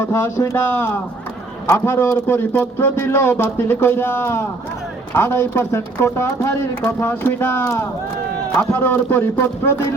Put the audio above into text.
কথা শুইনা 18-র পরিপত্র দিল বাতিল কইরা, 2.5% কোটাধারীর কথা শুইনা 18-র পরিপত্র দিল।